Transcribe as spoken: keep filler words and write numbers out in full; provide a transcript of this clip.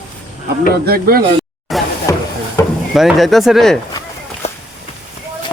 আপনারা দেখবেন। মানে যাইতাছে রে।